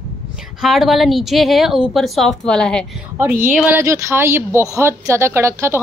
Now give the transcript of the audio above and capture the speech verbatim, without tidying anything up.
Hard वाला नीचे है और ऊपर सॉफ्ट वाला है। और ये वाला जो था ये बहुत ज़्यादा कड़क था, तो।